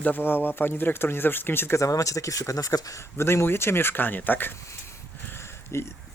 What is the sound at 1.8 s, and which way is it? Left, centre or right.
Speech, left.